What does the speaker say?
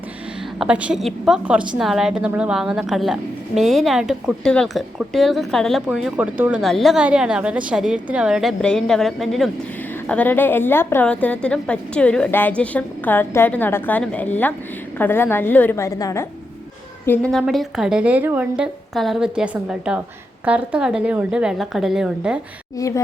പക്ഷേ ഇപ്പോൾ കുറച്ച് നാളായിട്ട് നമ്മൾ വാങ്ങുന്ന കടല മെയിനായിട്ട് കുട്ടികൾക്ക് കടല പുഴുങ്ങി കൊടുത്തോളൂ, നല്ല കാര്യമാണ്. അവരുടെ ശരീരത്തിനും അവരുടെ ബ്രെയിൻ ഡെവലപ്മെൻറ്റിനും അവരുടെ എല്ലാ പ്രവർത്തനത്തിനും പറ്റിയൊരു ഡൈജഷൻ കറക്റ്റായിട്ട് നടക്കാനും എല്ലാം കടല നല്ലൊരു മരുന്നാണ്. പിന്നെ നമ്മുടെ ഈ കടലയിലും ഉണ്ട് കളർ വ്യത്യാസം കേട്ടോ. കറുത്ത കടലയുണ്ട്, വെള്ളക്കടലയുണ്ട്. ഈ.